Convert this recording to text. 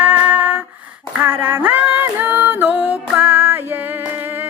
사랑하는 오빠의.